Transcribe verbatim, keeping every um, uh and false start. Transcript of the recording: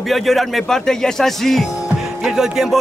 Veo llorar me parte y es así. Pierdo el tiempo.